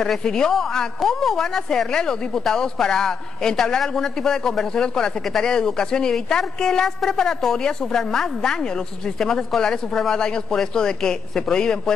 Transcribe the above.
Refirió a cómo van a hacerle los diputados para entablar algún tipo de conversaciones con la Secretaría de Educación y evitar que las preparatorias sufran más daño, los subsistemas escolares sufran más daños por esto de que se prohíben pues.